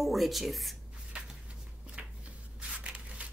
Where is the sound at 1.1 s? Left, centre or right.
Centre.